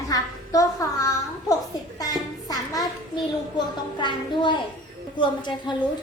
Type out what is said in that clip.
นะคะตัวของ60 ตันสามารถมีรูกลวงตรงกลางด้วยกลวงมันจะทะลุ